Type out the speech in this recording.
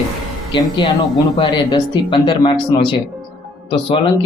કેમ કે આનો ગુણભાર એ 10થી 15 માર્ક્સનો છે. તો સોલંકી.